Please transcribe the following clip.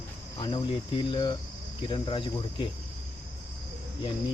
अनवली येथील किरणराज घोडके यांनी.